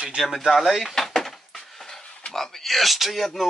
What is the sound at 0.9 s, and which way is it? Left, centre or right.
Dishes, centre.